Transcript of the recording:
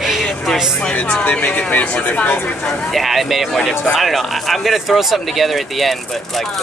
They made it more difficult. Yeah, it made it more difficult. I don't know. I'm gonna throw something together at the end, but like.